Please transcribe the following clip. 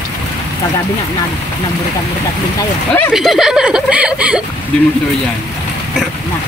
Kagabi nga, nagburikat-burikat din tayo. Di mo sure yan. Na.